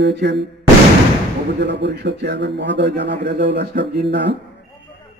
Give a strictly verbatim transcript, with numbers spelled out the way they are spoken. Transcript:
রয়েছেন উপজেলা পরিষদ চেয়ারম্যান মহোদয় জনাব রেজাউল আশরাফ জিন্না।